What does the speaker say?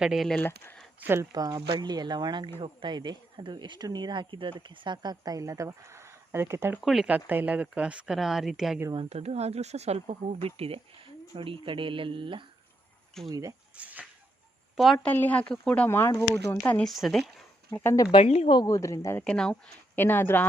ಕಡೆಯಲ್ಲೆಲ್ಲ ಸ್ವಲ್ಪ ಬಳ್ಳಿ ಎಲ್ಲ ಒಣಗಿ ಹೋಗ್ತಾ ಇದೆ. ಅದು ಎಷ್ಟು ನೀರು ಹಾಕಿದರೂ ಅದಕ್ಕೆ ಸಾಕಾಗ್ತಾ ಇಲ್ಲ ಅಥವಾ ಅದಕ್ಕೆ ತಡ್ಕೊಳ್ಳಿಕ್ಕೆ ಆಗ್ತಾ ಇಲ್ಲ, ಅದಕ್ಕೋಸ್ಕರ ಆ ರೀತಿಯಾಗಿರುವಂಥದ್ದು. ಆದರೂ ಸಹ ಸ್ವಲ್ಪ ಹೂ ಬಿಟ್ಟಿದೆ ನೋಡಿ. ಈ ಕಡೆಯಲ್ಲೆಲ್ಲ ಹೂವಿದೆ. ಪಾಟಲ್ಲಿ ಹಾಕಿ ಕೂಡ ಮಾಡ್ಬೋದು ಅಂತ ಅನ್ನಿಸ್ತದೆ. ಯಾಕಂದರೆ ಬಳ್ಳಿ ಹೋಗೋದ್ರಿಂದ ಅದಕ್ಕೆ ನಾವು ಏನಾದರೂ.